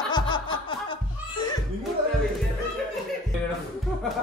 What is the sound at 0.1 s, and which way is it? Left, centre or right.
Music, centre.